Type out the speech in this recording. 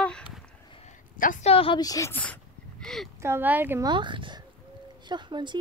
Das da habe ich jetzt dabei gemacht. Ich hoffe, man sieht.